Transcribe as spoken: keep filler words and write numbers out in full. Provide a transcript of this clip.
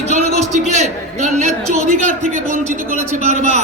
জনগোষ্ঠীকে তার ন্যায্য অধিকার থেকে বঞ্চিত করেছে বারবার।